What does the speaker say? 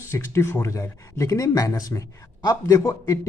64 हो जाएगा, लेकिन ये माइनस में। अब देखो।